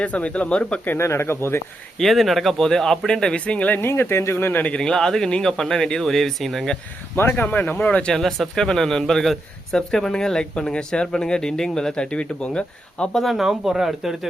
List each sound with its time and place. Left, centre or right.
0.0 s speech: left
0.9 s speech: left
2.0 s a man's voice: centre
3.4 s speech: left
3.8 s speech: left
4.7 s a man's voice: centre
7.3 s speech: left
8.0 s a man's voice: centre
13.1 s speech: centre